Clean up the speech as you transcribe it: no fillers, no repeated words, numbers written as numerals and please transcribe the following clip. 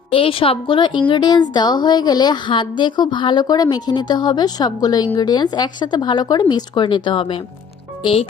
এই সবগুলো ইনগ্রেডিয়েন্টস দেওয়া হয়ে গেলে হাত দিয়ে খুব ভালো করে মেখে নিতে হবে। সবগুলো ইনগ্রেডিয়েন্টস একসাথে ভালো করে মিক্সড করে নিতে হবে। এই।